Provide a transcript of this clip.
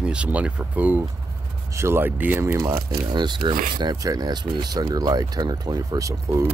Need some money for food. She'll like DM me on Instagram or Snapchat and ask me to send her like 10 or 20 for some food.